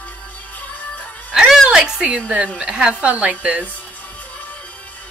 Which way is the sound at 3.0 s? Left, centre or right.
Right.